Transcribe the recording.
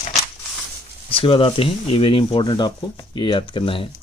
इसके बाद आते हैं, ये वेरी इंपॉर्टेंट, आपको ये याद करना है।